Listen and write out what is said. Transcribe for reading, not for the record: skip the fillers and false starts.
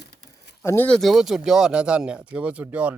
อันนี้ก็ถือว่าสุดยอดนะท่านเนี่ยถือว่าสุดยอด